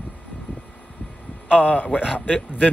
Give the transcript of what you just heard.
The